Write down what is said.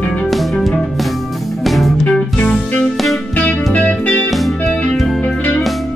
(no speech)